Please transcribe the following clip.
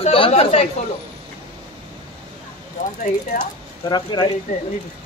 John sir, एक solo. John sir hit है। Sir आपके राइट।